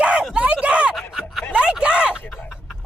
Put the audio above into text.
来一个，来一个。